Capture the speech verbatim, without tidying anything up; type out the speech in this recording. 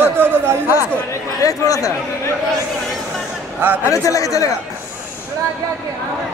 तो, तो गाली दो उसको। एक थोड़ा सा। हाँ, अरे चलेगा चलेगा।